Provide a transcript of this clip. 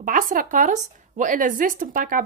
بعصره قارص والا zeste نتاع كعب.